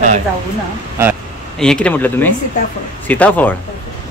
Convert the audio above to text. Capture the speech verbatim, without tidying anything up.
हय. जावूं ना. हय, हें कितें म्हटलें तुमी? सीताफळ. सीताफळ.